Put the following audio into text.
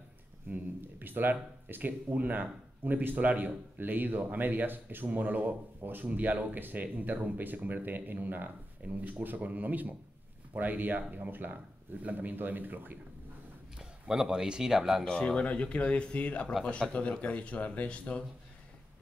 Epistolar es que un epistolario leído a medias es un monólogo o es un diálogo que se interrumpe y se convierte en un discurso con uno mismo. Por ahí iría, digamos, el planteamiento de mi trilogía. Bueno, podéis ir hablando. Sí, bueno, yo quiero decir, a propósito de lo que ha dicho Ernesto,